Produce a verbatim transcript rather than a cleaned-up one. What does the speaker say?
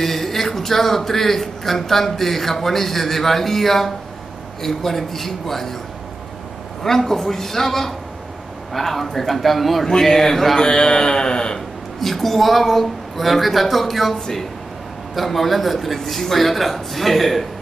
He escuchado tres cantantes japoneses de valía en cuarenta y cinco años. Ranko Fujisawa. Ah, que cantaba muy, muy bien, muy bien. Y Kubo Abo con la Orquesta Tokio. Sí. Estamos hablando de treinta y cinco años atrás, ¿no? Sí.